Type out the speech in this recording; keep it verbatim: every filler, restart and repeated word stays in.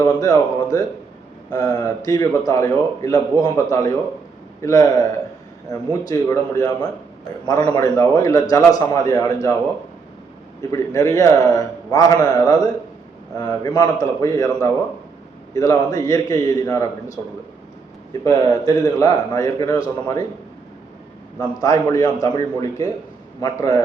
வந்து அவங்க வந்து தீ விபத்தாலேயோ இல்லை பூகம்பத்தாலேயோ இல்லை மூச்சு விட முடியாமல் மரணம் அடைந்தாவோ இல்லை ஜல சமாதி அடைஞ்சாவோ இப்படி நிறைய வாகன அதாவது விமானத்தில் போய் இறந்தாவோ இதெல்லாம் வந்து இயற்கை எய்தினார் அப்படின்னு சொல்கிறது. இப்போ தெரியுதுங்களா? நான் ஏற்கனவே சொன்ன மாதிரி நம் தாய்மொழியாம் தமிழ் மொழிக்கு மற்ற.